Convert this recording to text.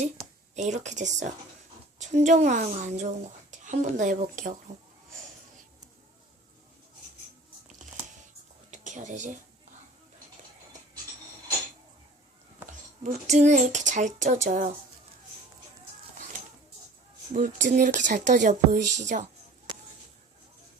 네, 이렇게 됐어요. 천점을 하는 거 안 좋은 것 같아요. 한 번 더 해볼게요, 그럼. 어떻게 해야 되지? 물뜨는 이렇게 잘 떠져요. 물뜨는 이렇게 잘 떠져요. 보이시죠?